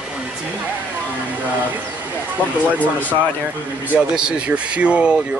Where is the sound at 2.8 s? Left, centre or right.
Left.